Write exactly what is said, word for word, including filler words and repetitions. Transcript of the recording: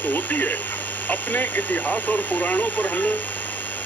होती है। अपने इतिहास और पुराणों पर हम लोग।